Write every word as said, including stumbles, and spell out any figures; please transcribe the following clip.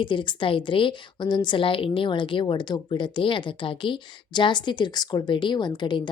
ತಿರುಗಿಸ್ತಾ ಇದ್ದರೆ ಒಂದೊಂದು ಸಲ ಎಣ್ಣೆ ಒಳಗೆ ಒಡೆದು ಹೋಗ್ಬಿಡುತ್ತೆ. ಅದಕ್ಕಾಗಿ ಜಾಸ್ತಿ ತಿರುಗಿಸ್ಕೊಳ್ಬೇಡಿ, ಒಂದು ಕಡೆಯಿಂದ.